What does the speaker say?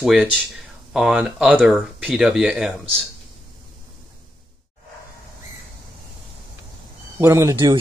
Switch on other PWMs. What I'm going to do